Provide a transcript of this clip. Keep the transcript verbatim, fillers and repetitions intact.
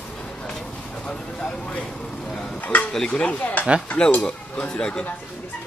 Oh, sekaligus lalu. Ha? Lauk kok. Kau nasi daging.